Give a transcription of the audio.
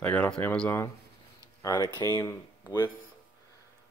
I got off Amazon, and it came with